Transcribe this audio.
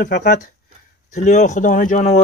Faqat tili yo'q xudoni jonivor.